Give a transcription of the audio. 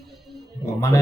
মানে।